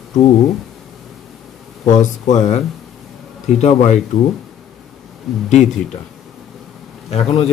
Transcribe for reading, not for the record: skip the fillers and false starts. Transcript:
Two cos square theta by two d theta. এখনও।